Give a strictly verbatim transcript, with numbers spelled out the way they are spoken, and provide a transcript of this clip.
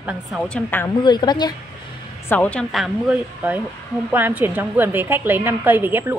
Bằng sáu trăm tám mươi các bác nhé. sáu trăm tám mươi. Đấy, hôm qua em chuyển trong vườn về khách lấy năm cây về ghép lũa.